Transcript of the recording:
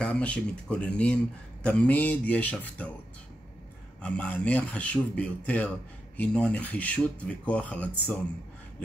כמה שמתכוננים, תמיד יש הפתעות. המענה החשוב ביותר הינו הנחישות וכוח הרצון.